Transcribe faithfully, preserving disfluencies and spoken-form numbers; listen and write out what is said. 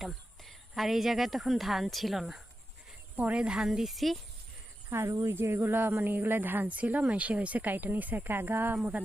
আর এই জায়গায় তখন ধান ছিল না, পরে ধান দিছি। আর ওই যে এগুলো মানে এগুলো ধান ছিল, মাইসে হয়েছে কাইটা নিছে কাগা মোটা।